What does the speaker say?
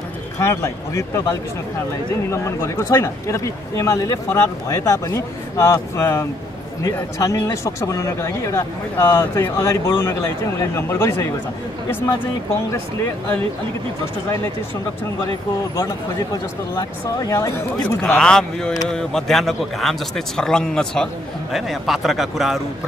खाँडलाई, अभियुक्त बालकृष्ण खाँडलाई चाहिँ निलम्बन गरेको छैन। यद्यपि एमाले फरार भए तापनि छानबिनलाई स्वच्छ बनाउनको लागि एउटा चाहिँ अगाडि बढाउनको लागि चाहिँ उनले निलम्बन गरिसकेको छ। यसमा चाहिँ कङ्ग्रेसले अलिकति भ्रष्टाचारीलाई चाहिँ संरक्षण गर्न खोजेको जस्तो लाग्छ यहाँलाई? के बुझ्नु? घाम यो मध्याह्नको घाम जस्तै छर्लङ्ग छ हैन। यहाँ पात्रका कुराहरू।